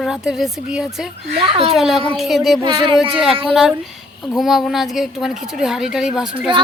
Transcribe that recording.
রাতের রেসিপি আছে। তো চলো এখন খেয়ে দিয়ে বসে রয়েছে, এখন আর ঘুমাবো না আজকে, একটুখানি খিচুড়ি হাঁড়ি টাড়ি বাসন টাসন।